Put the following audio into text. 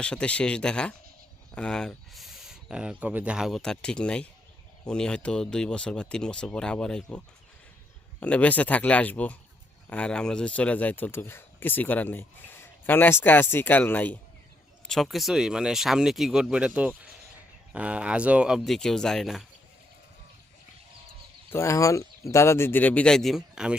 সাথে শেষ দেখা, আর কবে দেখা হবো তার ঠিক নাই। উনি হয়তো 2 বছর বা 3 বছর পরে আবার আসবো, মানে বেঁচে থাকলে আসবো। আর আমরা যদি চলে যাই তো তো কিছুই করার নেই, কারণ আজকে আসছি কাল নাই। সব কিছুই মানে সামনে কি ঘটবে এটা তো আজও অবধি কেউ জানে না। তো এখন দাদা দিদিরে বিদায় দিম আমি।